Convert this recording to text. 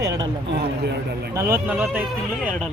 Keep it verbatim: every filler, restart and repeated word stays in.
ಎರಡಲ್ಲ. ಹಾಂ, ಇದು ಎರಡಲ್ಲ. ನಲ್ವತ್ತು ನಲ್ವತ್ತೈದು ತಿಂಗಳಿಗೆ ಎರಡಲ್ಲ.